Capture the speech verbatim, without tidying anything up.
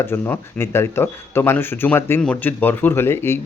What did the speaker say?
জন্য নির্ধারিত। তো মানুষ জুমার দিন মসজিদ ভরপুর হলে এই।